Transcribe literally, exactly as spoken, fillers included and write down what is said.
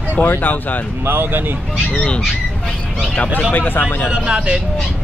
four thousand. Mahogany. Mm. Tapos ito pa yung kasama niya. Color natin.